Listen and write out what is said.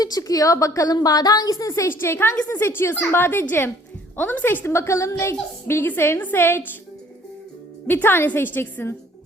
Çıkıyor. Bakalım Bade hangisini seçecek? Hangisini seçiyorsun Badeciğim? Onu mu seçtin? Bakalım ne? Bilgisayarını seç. Bir tane seçeceksin.